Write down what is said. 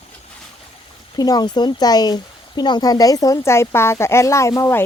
พี่น้องสนใจ พี่น้องท่านใดสนใจปลาก็ add ไลน์มาไว้